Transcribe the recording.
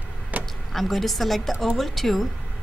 I'm going to select the oval tool.